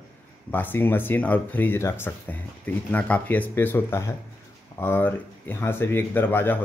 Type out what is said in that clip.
Washing machine और fridge रख सकते हैं। तो इतना काफ़ी स्पेस होता है। और यहाँ से भी एक दरवाज़ा।